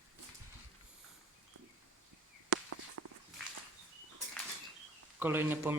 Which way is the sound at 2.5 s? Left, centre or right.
Right.